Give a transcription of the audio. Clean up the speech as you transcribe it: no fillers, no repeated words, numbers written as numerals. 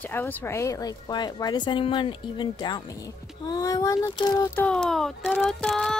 I was right. Like, why does anyone even doubt me? Oh, I want the Toroto! Toroto!